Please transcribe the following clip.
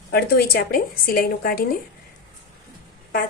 અડધો ઇંચ આપણે સિલાઈનું કાઢીને 5.